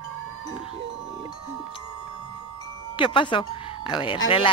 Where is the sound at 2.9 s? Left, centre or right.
Centre.